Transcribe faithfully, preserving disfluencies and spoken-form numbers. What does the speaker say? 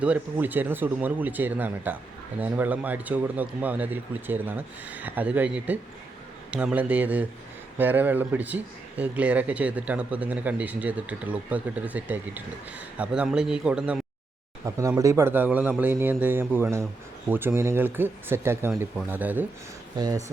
ഇതുവരെ ഇപ്പോൾ കുളിച്ചായിരുന്നു, സുടുമോന് കുളിച്ചായിരുന്നതാണ് കേട്ടോ. അപ്പോൾ ഞാൻ വെള്ളം അടിച്ചു കൂടെ നോക്കുമ്പോൾ അവനതിൽ കുളിച്ചായിരുന്നതാണ്. അത് കഴിഞ്ഞിട്ട് നമ്മളെന്ത് ചെയ്ത് വേറെ വെള്ളം പിടിച്ച് ക്ലിയറൊക്കെ ചെയ്തിട്ടാണ് ഇപ്പോൾ ഇതിങ്ങനെ കണ്ടീഷൻ ചെയ്തിട്ടിട്ടുള്ളൂ. ഉപ്പൊക്കെ ഇട്ടിട്ട് സെറ്റാക്കിയിട്ടുണ്ട്. അപ്പോൾ നമ്മളിനി ഈ കുടം അപ്പോൾ നമ്മുടെ ഈ പടുതാക്കുളം നമ്മൾ ഇനി എന്ത് ചെയ്യാൻ പോവുകയാണ്, പൂച്ചമീനുകൾക്ക് സെറ്റാക്കാൻ വേണ്ടി പോവാണ്. അതായത്.